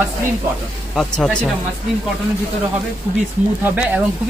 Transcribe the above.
Muslin cotton. আচ্ছা আচ্ছা, muslin কটনের ভিতরে হবে, খুবই স্মুথ হবে এবং খুবই।